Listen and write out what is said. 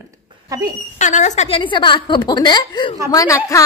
খাবি? আনাৰস কাটি আনিছে বা বনে, মই নাখাওঁ।